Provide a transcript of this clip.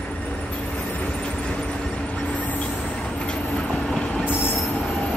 (no speech)